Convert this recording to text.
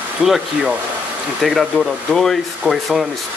Tudo aqui, ó. Integrador O2, correção na